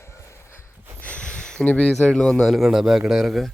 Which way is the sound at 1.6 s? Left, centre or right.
Left.